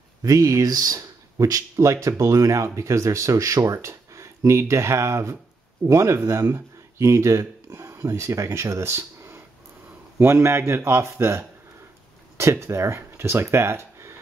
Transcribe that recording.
These, which like to balloon out because they're so short, need to have one of them, you need to, let me see if I can show this. One magnet off the tip there, just like that.